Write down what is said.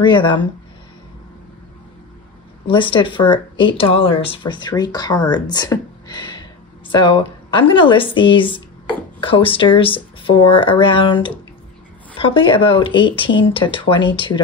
Three of them listed for $8 for 3 cards. So I'm going to list these coasters for around probably about $18 to $22.